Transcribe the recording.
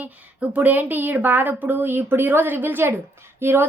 ఇప్పుడు ఏంటి ఈడు బాధ, ఇప్పుడు ఈరోజు రివీల్ చేయడు. ఈరోజు.